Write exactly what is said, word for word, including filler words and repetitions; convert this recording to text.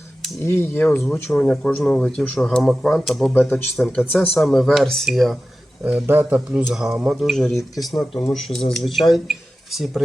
І є озвучування кожного влетівшого гамма-кванта або бета-частинка. Це саме версія бета плюс гамма, дуже рідкісна, тому що зазвичай всі.